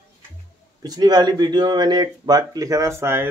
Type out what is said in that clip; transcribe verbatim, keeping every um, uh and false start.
पिछली वाली वीडियो में मैंने एक वाक्य लिखा था, शायद।